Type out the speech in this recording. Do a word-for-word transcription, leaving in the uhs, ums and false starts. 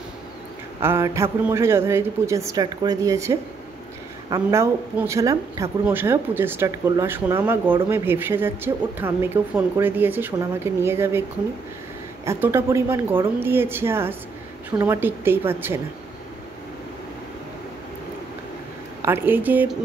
আর ঠাকুরমশাই যথারীতি পুজো স্টার্ট করে দিয়েছে। আমরাও পৌঁছালাম, ঠাকুরমশাইও পুজো স্টার্ট করলো। আর সোনামা গরমে ভেপসে যাচ্ছে, ওর ঠাম্মিকেও ফোন করে দিয়েছে, সোনামাকে নিয়ে যাবে এক্ষুনি। এতটা পরিমাণ গরম দিয়েছে আজ, সোনামা টিকতেই পারছে না। আর এই যে।